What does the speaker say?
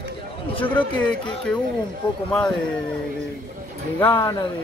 Y yo creo que hubo un poco más de ganas,